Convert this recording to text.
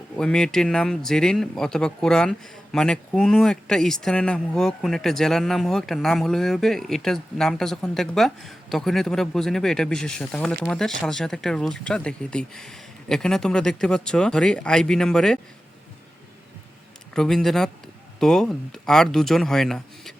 ওই মেয়েটির নাম জেরিন অথবা কোরআন, মানে কোনো একটা স্থানের নাম হোক, কোনো একটা জেলার নাম হোক, একটা নাম হলে হবে। এটা নামটা যখন দেখবা তখনই তোমরা বুঝে নেবে এটা বিশেষ্য। তাহলে তোমাদের সাথে সাথে একটা রুলসটা দেখিয়ে দিই। এখানে তোমরা দেখতে পাচ্ছ, সরি, আইবি নাম্বারে রবীন্দ্রনাথ তো আর দুজন হয় না।